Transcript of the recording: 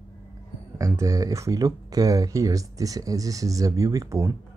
And if we look here, this is the pubic bone.